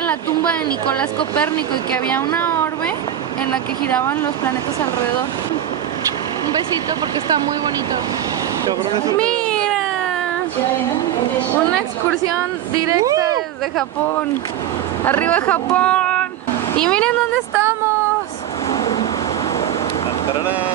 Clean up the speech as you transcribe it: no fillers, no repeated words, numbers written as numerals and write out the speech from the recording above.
La tumba de Nicolás Copérnico y que había una orbe en la que giraban los planetas alrededor. Un besito porque está muy bonito. ¡Mira! Una excursión directa desde Japón. ¡Arriba Japón! Y miren dónde estamos.